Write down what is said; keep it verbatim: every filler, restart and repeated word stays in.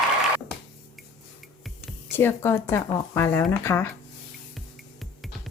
เชือกก็จะออกมาแล้วนะคะ